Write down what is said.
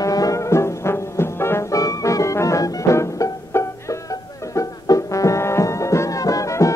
(no speech)